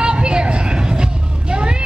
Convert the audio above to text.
Up here. Marie.